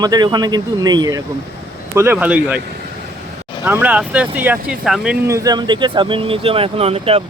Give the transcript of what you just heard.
আমাদের ওখানে কিন্তু নেই এরকম, হলে ভালোই হয়। আমরা আস্তে আস্তে যাচ্ছি সাবমেরিন মিউজিয়াম দেখে। সাবমেরিন মিউজিয়াম এখন অনেকটা